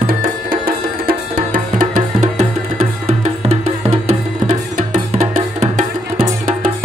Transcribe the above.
(no speech)